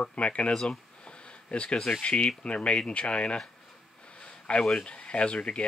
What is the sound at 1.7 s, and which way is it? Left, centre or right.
Speech, centre.